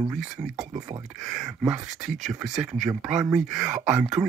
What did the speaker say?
Recently qualified maths teacher for secondary and primary. I'm currently